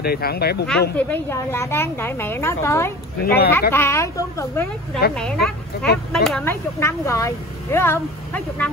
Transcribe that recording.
Đầy tháng bé bùm bùm. Thì bây giờ là đang đợi mẹ nó tới. Đầy tháng kệ, tôi không cần biết, đợi mẹ nó. Bây giờ mấy chục năm rồi, hiểu không? Mấy chục năm.